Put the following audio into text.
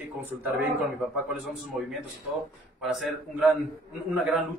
Consultar bien con mi papá cuáles son sus movimientos y todo para hacer una gran lucha.